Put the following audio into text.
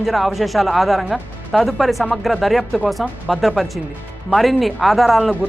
అవశేషాల ఆధారంగా తదుపరి సమగ్ర దర్యాప్తు కోసం భద్రపరిచింది. మరిన్ని ఆధారాలను.